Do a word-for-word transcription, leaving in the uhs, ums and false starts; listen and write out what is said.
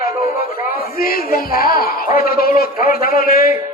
দৌলত খাঁ। জি জনাব। হয়তো দৌলত খাঁর জানা নেই।